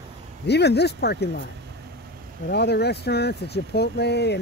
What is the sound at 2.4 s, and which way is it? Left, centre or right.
Speech, left.